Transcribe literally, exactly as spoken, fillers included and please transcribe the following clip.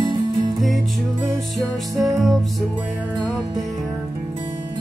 Did you lose yourself somewhere out there?